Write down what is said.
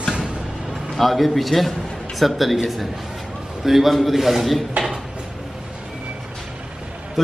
आगे पीछे सब तरीके से। तो एक बार मेरे को दिखा दीजिए। तो।